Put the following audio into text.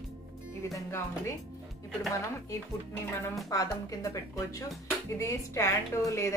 ఈ విధంగా ఉంది. ఇప్పుడు మనం ఈ ఫుట్ని మనం పాదం కింద పెట్టుకోవచ్చు. ఇది స్టాండ్ లేదా.